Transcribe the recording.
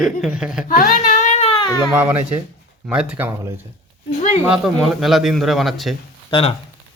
হবে না, হবে না। এগুলো মা বানাইছে, মায়ের থেকে আমার ভালো হয়েছে। মা তো মেলা দিন ধরে বানাচ্ছে, তাই না?